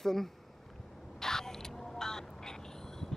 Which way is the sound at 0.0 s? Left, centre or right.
Centre.